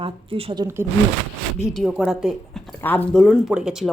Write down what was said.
আত্মীয় স্বজনকে নিয়ে ভিডিও করাতে আন্দোলন পড়ে গেছিলো।